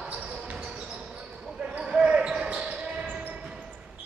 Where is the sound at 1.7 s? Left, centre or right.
Centre.